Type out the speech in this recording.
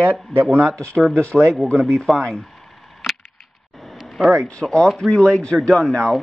That will not disturb this leg. We're going to be fine. Alright, so all three legs are done now.